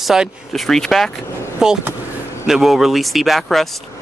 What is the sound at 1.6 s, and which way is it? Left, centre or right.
Speech, centre.